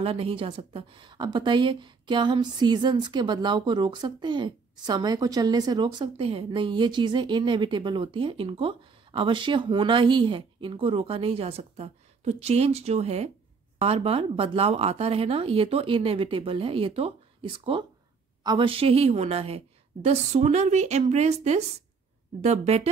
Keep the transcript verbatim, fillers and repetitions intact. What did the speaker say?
नहीं जा सकता। अब बताइए, क्या हम सीजन्स के बदलाव को रोक सकते हैं? समय को चलने से रोक सकते हैं? नहीं, ये चीज़ें इनएविटेबल होती हैं, इनको अवश्य होना ही है, इनको रोका नहीं जा सकता। तो चेंज जो है, बार बार बदलाव आता रहना, ये तो इनएविटेबल है, ये तो इसको अवश्य ही होना है। The sooner we embrace this, the better.